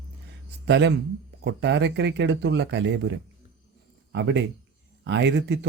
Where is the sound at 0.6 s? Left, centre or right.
Right.